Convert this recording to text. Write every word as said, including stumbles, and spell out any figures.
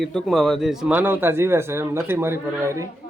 ટૂંકમાં માનવતા જીવે છે એમ નથી મારી પરવારી.